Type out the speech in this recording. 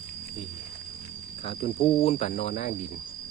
นี่ ขาวจนพูนป่านนอนนั่งดิน